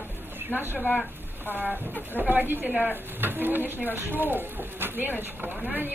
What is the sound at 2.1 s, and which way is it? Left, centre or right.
Speech, right.